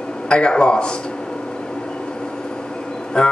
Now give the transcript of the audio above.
I got lost.